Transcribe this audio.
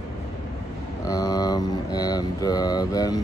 And then